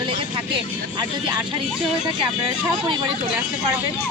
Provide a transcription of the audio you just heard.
লেগে থাকে আর যদি আসার ইচ্ছে হয়ে থাকে, আপনারা সপরিবারে চলে আসতে পারবেন।